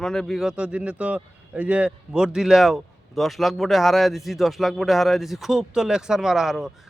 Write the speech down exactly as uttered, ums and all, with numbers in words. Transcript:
মানে বিগত দিনে তো এই যে ভোট দিলেও দশ লাখ ভোটে হারায় দিছি, দশ লাখ ভোটে হারায় দিছি, খুব তো লেকচার মারা হারো।